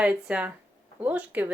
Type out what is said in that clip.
Ложки.